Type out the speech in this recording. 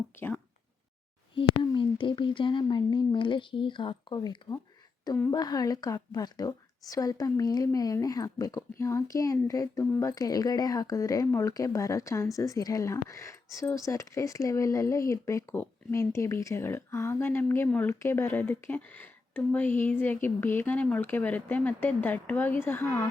ಮುಖ್ಯ. ಈಗ ಮೆಂತ್ಯ ಬೀಜನ ಮಣ್ಣಿನ ಮೇಲೆ ಹೀಗೆ ಹಾಕ್ಕೋಬೇಕು. ತುಂಬ ಆಳಕ್ಕೆ ಹಾಕಬಾರ್ದು, ಸ್ವಲ್ಪ ಮೇಲ್ಮೇಲೆ ಹಾಕಬೇಕು. ಯಾಕೆ ಅಂದರೆ ತುಂಬ ಕೆಳಗಡೆ ಹಾಕಿದ್ರೆ ಮೊಳಕೆ ಬರೋ ಚಾನ್ಸಸ್ ಇರಲ್ಲ. ಸೊ ಸರ್ಫೇಸ್ ಲೆವೆಲಲ್ಲೇ ಇರಬೇಕು ಮೆಂತ್ಯ ಬೀಜಗಳು. ಆಗ ನಮಗೆ ಮೊಳಕೆ ಬರೋದಕ್ಕೆ ತುಂಬ ಈಸಿಯಾಗಿ ಬೇಗನೆ ಮೊಳಕೆ ಬರುತ್ತೆ ಮತ್ತು ದಟ್ಟವಾಗಿ ಸಹ.